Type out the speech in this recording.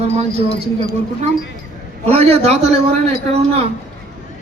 సన్మానించవలసిందిగా కోరుకుంటున్నాం. అలాగే దాతలు ఎవరైనా ఎక్కడ ఉన్నా.